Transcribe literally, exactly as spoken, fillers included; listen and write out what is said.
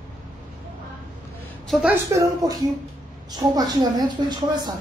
Só tá esperando um pouquinho os compartilhamentos pra gente começar.